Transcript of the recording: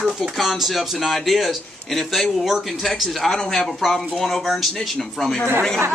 Wonderful concepts and ideas, and if they will work in Texas, I don't have a problem going over and snitching them from him and bringing them.